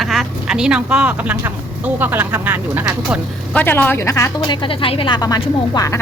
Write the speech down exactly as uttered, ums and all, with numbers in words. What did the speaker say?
นะคะ อันนี้น้องก็กำลังทำตู้ก็กำลังทำงานอยู่นะคะ ทุกคนก็จะรออยู่นะคะ ตู้เล็กก็จะใช้เวลาประมาณชั่วโมงกว่านะคะ